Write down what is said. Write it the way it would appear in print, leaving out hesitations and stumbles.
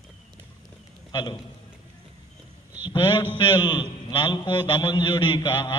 Hello. Sports cell NALCO Damanjodi का।